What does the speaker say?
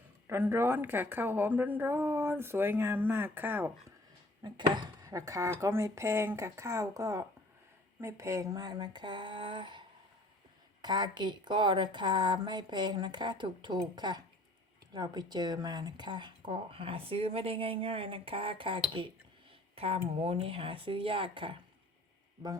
ร้อนๆค่ะข้าวหอมร้อนๆสวยงามมากข้าว นะคะ ราคาก็ไม่แพงค่ะข้าวก็ ไม่แพงมากนะคะ คากิก็ราคาไม่แพงนะคะ ถูกๆค่ะ เราไปเจอมานะคะ ก็หาซื้อไม่ได้ง่าย ๆนะคะ คากิ คาหมูนี่หาซื้อยากค่ะ บาง